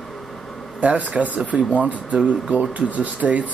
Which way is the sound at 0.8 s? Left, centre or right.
Right.